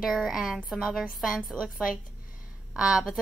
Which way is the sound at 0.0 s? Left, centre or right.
Centre.